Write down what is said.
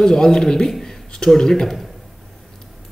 All that will be stored in a tuple.